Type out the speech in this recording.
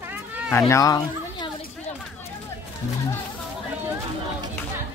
Annyeong.